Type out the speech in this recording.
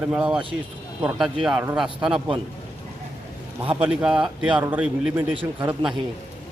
मिळावा अशी कोर्टाची ऑर्डर असताना पण महापालिका ते ऑर्डर इम्प्लिमेंटेशन करत नाही.